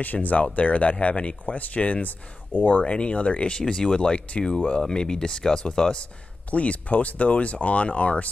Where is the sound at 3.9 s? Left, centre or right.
Left.